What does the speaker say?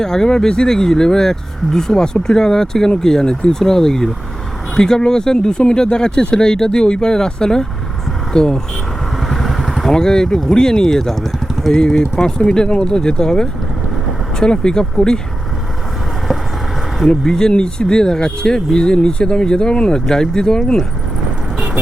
আগেরবার বেশি দেখিয়েছিল, এবারে 262 টাকা দেখাচ্ছে কেন কে জানে, 300 টাকা দেখিয়েছিল। Pick up location 200 metre দেখাচ্ছে, সেটা এইটা দিয়ে ওই পারে রাস্তাটা, তো আমাকে একটু ঘুরিয়ে নিয়ে যেতে হবে, ওই 500 মিটারের মতো যেতে হবে। চলো পিক আপ করি। ব্রিজের নিচে দিয়ে দেখাচ্ছে, ব্রিজের নিচে তো আমি যেতে পারবো না, ড্রাইভ দিতে পারবো না।